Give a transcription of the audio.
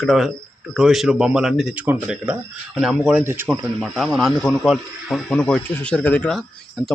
ఇక్కడ టాయ్స్ బొమ్మలు అన్ని తెచ్చుకుంటారు. ఇక్కడ అన్ని అమ్ముకోవడానికి తెచ్చుకుంటారు అన్నమాట. మనం అన్ని కొనుక్కోవచ్చు. చూసారు కదా ఇక్కడ ఎంత.